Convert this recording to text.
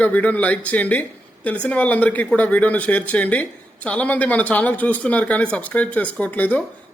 వీడియోని లైక్ చేయండి, తెలిసిన వాళ్ళందరికీ కూడా వీడియోను షేర్ చేయండి. చాలా మంది మన ఛానల్ చూస్తున్నారు కానీ సబ్స్క్రైబ్ చేసుకోవట్లేదు.